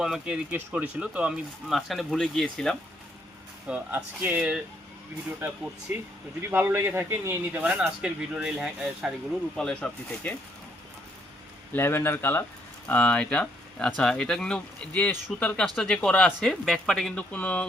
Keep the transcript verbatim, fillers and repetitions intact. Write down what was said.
আমাকে রিকোয়েস্ট করেছিল, তো আমি মাঝখানে ভুলে গিয়েছিলাম, তো আজকে ভিডিওটা করছি। তো যদি ভালো লেগে থাকে নিয়ে নিতে পারেন আজকের ভিডিওর এই শাড়িগুলো রূপালয় শপটি থেকে। ল্যাভেন্ডার কালার এটা। আচ্ছা, এটা কিন্তু যে সুতার কাজটা যে করা আছে ব্যাক পার্টে কিন্তু কোনো।